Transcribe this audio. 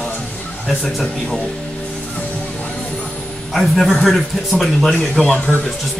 SXFB hold. I've never heard of somebody letting it go on purpose just